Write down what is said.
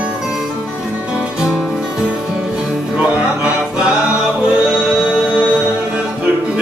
You are my flower.